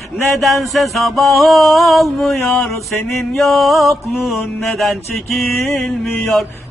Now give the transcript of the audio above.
Nedense sabah olmuyor, senin yokluğun neden çekilmiyor?